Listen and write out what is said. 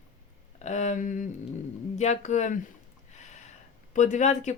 Як по дев'ятки.